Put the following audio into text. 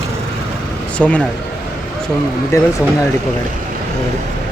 ಸೋಮನಾಳ್, Muddebihal ಸೋಮನಾಳ್ depot ಗಾಡಿ.